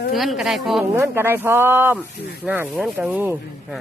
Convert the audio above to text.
เงินก็ได้พร้อม เงินก็ได้พร้อม นั่นเงินก็มี